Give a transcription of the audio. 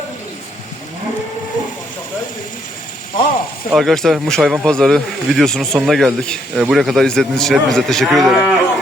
Arkadaşlar, Muş Hayvan Pazarı videosunun sonuna geldik. Buraya kadar izlediğiniz için hepinize teşekkür ederim.